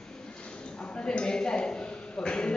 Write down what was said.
আপনাদের মেয়েটায়।